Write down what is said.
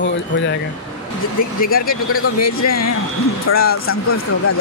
हो जाएगा। जिगर के टुकड़े को भेज रहे हैं, थोड़ा संकोच तो होगा।